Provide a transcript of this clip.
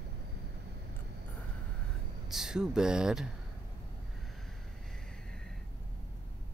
Too bad.